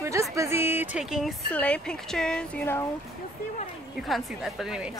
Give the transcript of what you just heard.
We're just busy taking slay pictures, you know. You can't see that, but anyway.